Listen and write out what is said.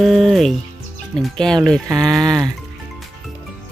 ยหนึ่งแก้วเลยค่ะ